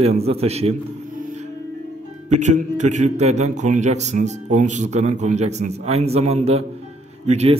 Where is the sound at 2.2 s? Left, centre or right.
Right.